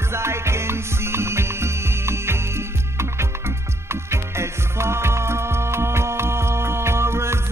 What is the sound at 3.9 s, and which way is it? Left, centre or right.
Music, right.